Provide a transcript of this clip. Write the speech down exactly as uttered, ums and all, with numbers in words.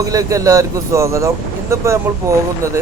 ലേക്ക് എല്ലാവർക്കും സ്വാഗതം. ഇന്നിപ്പോൾ നമ്മൾ പോകുന്നത്.